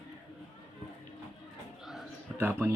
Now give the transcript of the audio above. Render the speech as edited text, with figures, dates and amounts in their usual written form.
आता आपण.